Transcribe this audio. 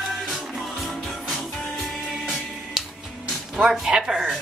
More pepper.